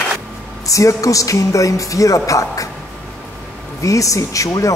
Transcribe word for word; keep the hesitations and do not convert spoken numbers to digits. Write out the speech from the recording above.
Zirkuskinder im Viererpack. Wie sieht Schule